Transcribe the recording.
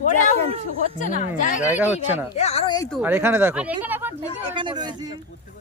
হচ্ছে না, জায়গা হচ্ছে না। আর এখানে দেখো, এখানে রয়েছে।